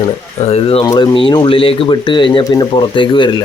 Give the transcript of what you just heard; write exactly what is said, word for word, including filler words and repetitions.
അതായത് നമ്മൾ മീൻ ഉള്ളിലേക്ക് പെട്ട് കഴിഞ്ഞാൽ പിന്നെ പുറത്തേക്ക് വരില്ല.